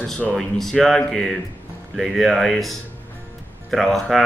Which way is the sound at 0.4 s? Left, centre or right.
Centre.